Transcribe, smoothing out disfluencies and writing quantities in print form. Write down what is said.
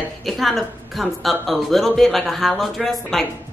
It kind of comes up a little bit like a high-low dress, like